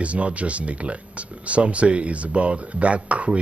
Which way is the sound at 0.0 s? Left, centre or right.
Right.